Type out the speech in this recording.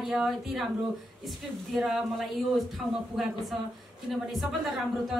यति राम्रो स्क्रिप्ट दिएर मलाई यो ठाउँमा पुगाएको छ, किनभने सबभन्दा राम्रो त।